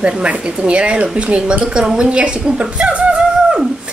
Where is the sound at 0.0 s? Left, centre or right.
Right.